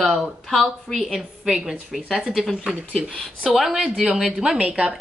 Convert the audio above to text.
Talc free and fragrance free. So that's the difference between the two. So what I'm gonna do, I'm gonna do my makeup.